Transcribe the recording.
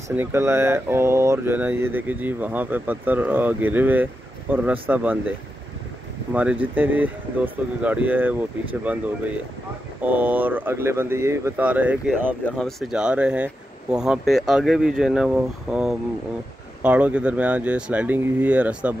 से निकला है और जो है ना ये देखिए जी वहाँ पे पत्थर गिरे हुए और रास्ता बंद है। हमारे जितने भी दोस्तों की गाड़ियाँ हैं वो पीछे बंद हो गई है। और अगले बंदे ये भी बता रहे हैं कि आप जहाँ से जा रहे हैं वहाँ पे आगे भी जो है ना वो पहाड़ों के दरमियान जो है स्लाइडिंग हुई है, रास्ता।